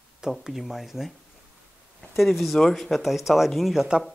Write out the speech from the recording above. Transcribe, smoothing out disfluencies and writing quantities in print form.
Top demais, né? Televisor já tá instaladinho, já tá